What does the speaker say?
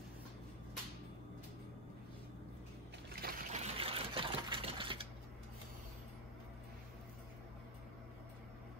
(no speech)